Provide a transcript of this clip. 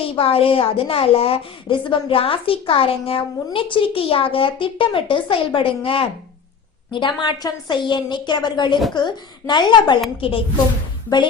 செய்வாரு. அதனால ரிஷபம் ராசிக்காரங்க முன்னெச்சரிக்கையாக திட்டமிட்டு செயல்படுங்க. இடமாற்றம் செய்ய நினைக்கிறவர்களுக்கு நல்ல பலன் கிடைக்கும்.